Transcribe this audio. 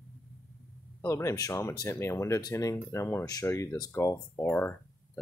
Hello, my name is Sean with Tintman Window Tinting, and I want to show you this Golf R.